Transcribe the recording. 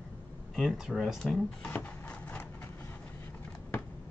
Interesting.